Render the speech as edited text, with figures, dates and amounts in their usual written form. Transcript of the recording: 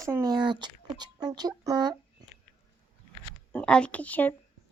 Ya çıkma çıkma çıkma. Arkadaşlar.